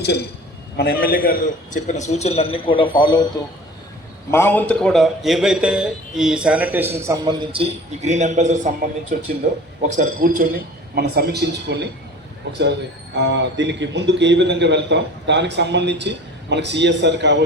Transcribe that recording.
సూచనలు మన ఎమ్మెల్యే గారు చెప్పిన సూచనలన్నీ కూడా ఫాలో అవుతూ మా వంతు కూడా ఏవైతే ఈ శానిటేషన్కి సంబంధించి ఈ గ్రీన్ అంబాసిడర్ సంబంధించి వచ్చిందో ఒకసారి కూర్చొని మనం సమీక్షించుకొని ఒకసారి దీనికి ముందుకు ఏ విధంగా వెళ్తాం, దానికి సంబంధించి మనకు సిఎస్ఆర్ కావచ్చు.